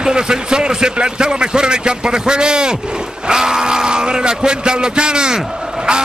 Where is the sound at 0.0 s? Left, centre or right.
Centre.